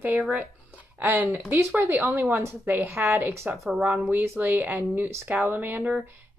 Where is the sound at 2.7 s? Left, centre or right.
Right.